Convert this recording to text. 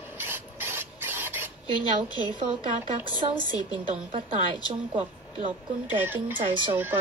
原油期貨價格收市變動不大，中國樂觀嘅經濟數據。